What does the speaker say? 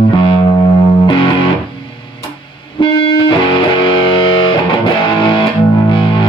(no speech)